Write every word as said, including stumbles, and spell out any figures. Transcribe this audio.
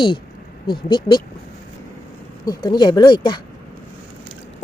นี่ big big นี่ตัวนี้ใหญ่เบ้อเลยจ้ะ